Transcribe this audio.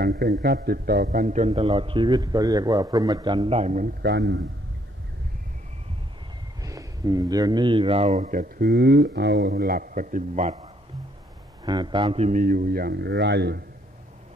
อย่างเคร่งครัดติดต่อกันจนตลอดชีวิตก็เรียกว่าพรหมจรรย์ได้เหมือนกัน เดี๋ยวนี้เราจะถือเอาหลักปฏิบัติ ตามที่มีอยู่อย่างไร